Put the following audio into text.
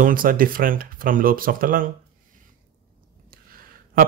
Zones are different from lobes of the lung. A